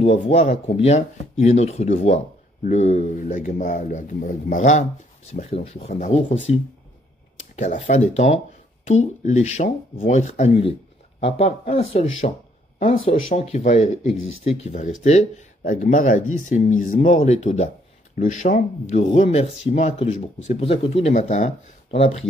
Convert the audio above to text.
Doit voir à combien il est notre devoir. La Gemara, c'est marqué dans Shulchan Aruch aussi, qu'à la fin des temps, tous les chants vont être annulés. À part un seul chant qui va exister, qui va rester. La Gemara a dit, c'est Mizmor Letoda, le chant de remerciement à Kadosh Baruch Hu. C'est pour ça que tous les matins, dans la prière,